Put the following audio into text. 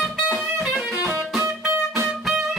(no speech)